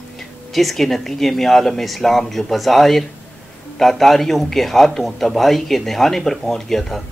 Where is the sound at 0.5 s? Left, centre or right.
Centre.